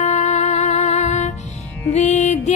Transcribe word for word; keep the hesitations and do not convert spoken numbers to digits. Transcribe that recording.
विद्या।